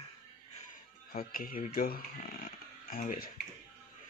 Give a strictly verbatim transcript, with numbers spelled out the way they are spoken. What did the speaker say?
Okay, here we go. Uh, wait.